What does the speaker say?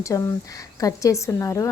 కొంచెం కట్ చేస్తున్నారు.